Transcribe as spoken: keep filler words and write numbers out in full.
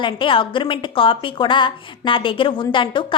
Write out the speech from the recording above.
అంటే agreement copy కూడా నా దగ్గర ఉందంటూ.